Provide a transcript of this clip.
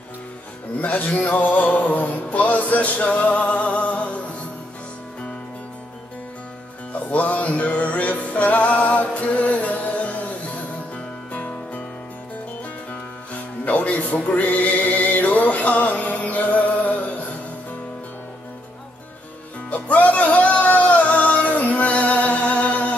Imagine all possessions. I wonder if I could. No need for greed or hunger. A brotherhood of man.